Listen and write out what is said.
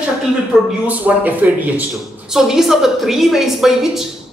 Shuttle will produce one FADH2. So these are the three ways by which